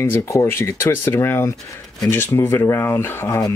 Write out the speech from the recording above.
Of course, you could twist it around and just move it around.